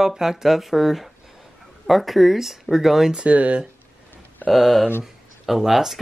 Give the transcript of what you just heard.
All packed up for our cruise. We're going to Alaska.